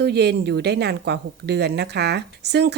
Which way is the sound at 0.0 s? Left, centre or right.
Right.